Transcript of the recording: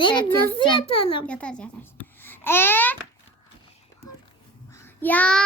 Zeynep, nasıl yatalım? Yatarız yatarız. Ya.